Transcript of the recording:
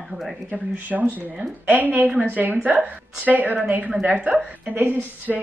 Gebruiken. Ik heb hier zo'n zin in. 1,79. €2,39. En deze is 2,49